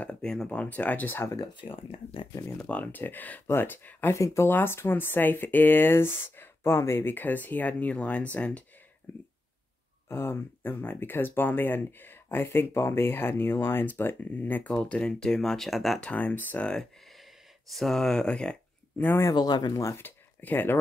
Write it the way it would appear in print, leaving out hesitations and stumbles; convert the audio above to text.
Be in the bottom two. I just have a gut feeling that they're going to be in the bottom two. But I think the last one safe is Bombi, because he had new lines and never mind, because Bombi and I think Bombi had new lines, but Nickel didn't do much at that time, so okay. Now we have 11 left. Okay, the